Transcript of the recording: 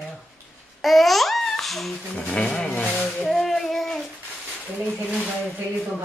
Siling-siling.